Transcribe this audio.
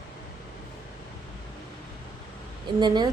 இந்த